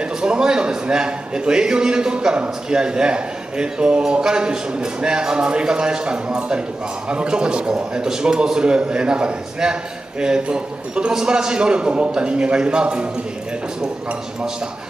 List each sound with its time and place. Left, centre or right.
0.0 s a man's voice: right